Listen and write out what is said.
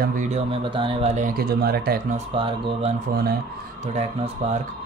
हम वीडियो में बताने वाले हैं कि जो हमारा Tecno Spark Go 1 phone है, तो टेक्नो स्पार्क।